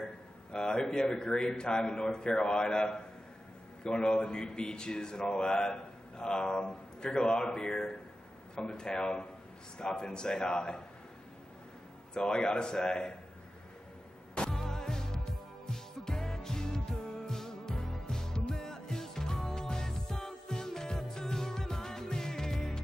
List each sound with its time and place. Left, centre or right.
0.5 s speech: left
12.1 s speech: centre
14.5 s music: centre